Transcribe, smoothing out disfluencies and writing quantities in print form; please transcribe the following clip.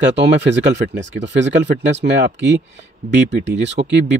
करता हूँ मैं फिजिकल फिटनेस की। तो फिजिकल फिटनेस में आपकी बीपीटी, जिसको कि